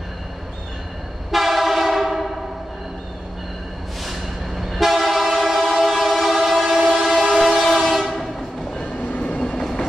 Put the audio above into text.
(no speech)